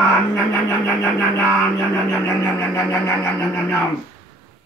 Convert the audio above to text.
Yum, yum, yum, yum, yum, yum, yum, yum, yum, yum, yum, yum, yum, yum, yum, yum, yum, yum.